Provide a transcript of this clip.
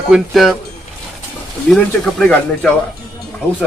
कोणत्या लिननचे कपडे घालण्याची हौस.